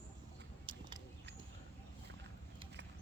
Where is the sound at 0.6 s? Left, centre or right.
Centre.